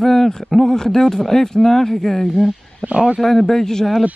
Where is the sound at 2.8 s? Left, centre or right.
Right.